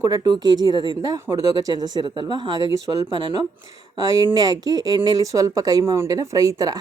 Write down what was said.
ಕೂಡ 2 kg ಇರೋದ್ರಿಂದ ಹೊಡೆದೋಗೋ chances ಇರುತ್ತಲ್ವ, ಹಾಗಾಗಿ ಸ್ವಲ್ಪ ನಾನು ಎಣ್ಣೆ ಹಾಕಿ ಎಣ್ಣೆಯಲ್ಲಿ ಸ್ವಲ್ಪ ಕೈಮಾ ಉಂಡೆನ ಫ್ರೈ ಥರ.